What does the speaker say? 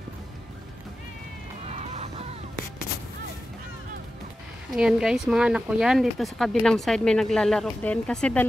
Ayan guys, mga anak ko yan. Dito sa kabilang side may naglalaro din. Kasi